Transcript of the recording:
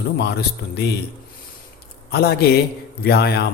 మారుస్తుంది. అలాగే వ్యాయామం.